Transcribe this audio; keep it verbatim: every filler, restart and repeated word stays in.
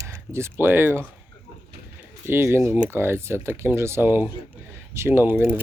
Дисплею, і він вмикається. Таким же самим чином він.